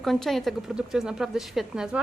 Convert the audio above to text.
Wykończenie tego produktu jest naprawdę świetne,